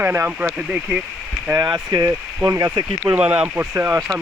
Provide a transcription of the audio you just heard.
বাগানে আম কুড়াতে দেখি আজকে কোন গাছে কি পরিমাণে আম পড়ছে। আমার সামনে।